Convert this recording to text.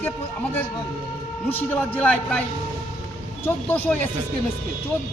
আমাদের মুর্শিদাবাদ জেলায় প্রায় 1400 এসএসকে এমএসকে।